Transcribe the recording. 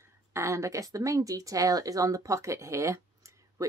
And I guess the main detail is on the pocket here, which